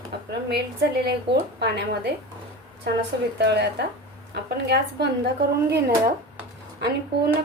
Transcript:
आपलं मेल्ट झालेलं आहे गूळ पाण्यामध्ये, छान असं वितळलं. आता आपण गॅस बंद करून घेणार आहोत आणि पूर्ण.